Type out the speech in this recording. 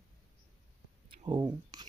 Oh.